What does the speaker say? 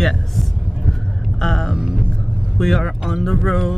Yes. We are on the road.